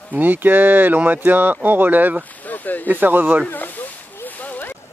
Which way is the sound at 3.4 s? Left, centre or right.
Left.